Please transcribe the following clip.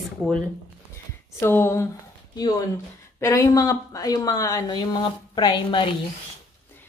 School. So, yun. Pero yung mga primary,